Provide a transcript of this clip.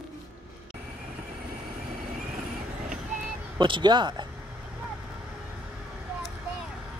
What you got?